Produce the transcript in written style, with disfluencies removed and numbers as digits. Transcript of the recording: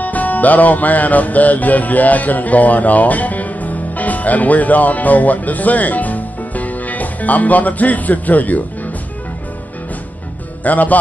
That old man up there just yakking and going on, and we don't know what to sing. I'm going to teach it to you. In about